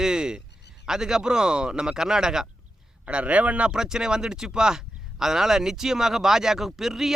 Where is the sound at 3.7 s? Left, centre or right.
Centre.